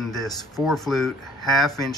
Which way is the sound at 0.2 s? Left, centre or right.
Centre.